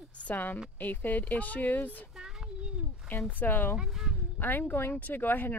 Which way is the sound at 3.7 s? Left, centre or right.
Centre.